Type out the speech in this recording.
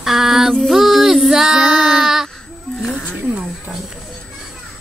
Abuza.